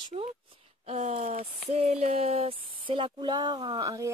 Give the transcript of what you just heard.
C'est la couleur en réalité.